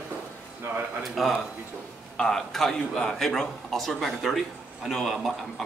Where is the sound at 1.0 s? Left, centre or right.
Centre.